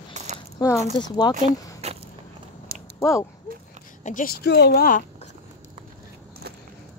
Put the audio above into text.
Well, I'm just walking. Whoa, I just drew a rock.